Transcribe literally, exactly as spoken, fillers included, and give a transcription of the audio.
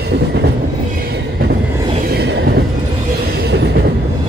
(no speech)